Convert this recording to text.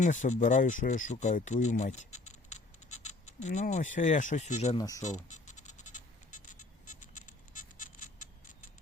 Не собираю, що я шукаю, твою мать. Ну, ось я щось уже знайшов.